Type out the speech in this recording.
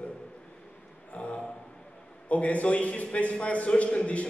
Okay, so if you specify a search condition